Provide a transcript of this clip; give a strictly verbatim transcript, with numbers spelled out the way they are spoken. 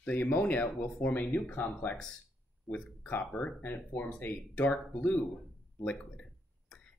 The ammonia will form a new complex with copper, and it forms a dark blue liquid.